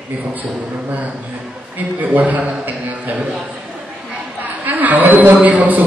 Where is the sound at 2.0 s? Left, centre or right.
Right.